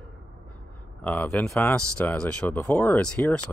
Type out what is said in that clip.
VinFast, as I showed before, is here, so